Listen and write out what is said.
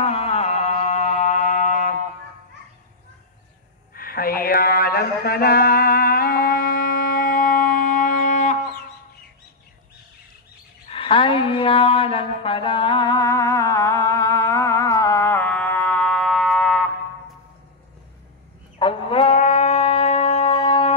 حي على الفلاح، حي على الفلاح. الله.